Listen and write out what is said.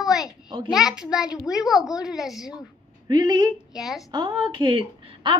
Way. Okay. Next month we will go to the zoo. Really? Yes. Okay.